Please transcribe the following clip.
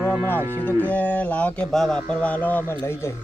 હમણાં આવશે તો કે લાવો કે ભા વાપરવા આલો, અમે લઈ જઈએ.